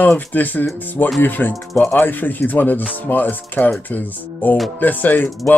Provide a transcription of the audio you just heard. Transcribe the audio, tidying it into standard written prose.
If this is what you think, but I think he's one of the smartest characters, or let's say